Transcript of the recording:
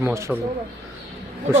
Maşallah.